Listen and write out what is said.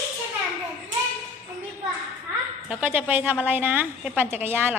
สนามเด็กเล่นกันดีกว่าครับ แล้วก็จะไปทำอะไรนะ ไปปั่นจักรยานเหรอ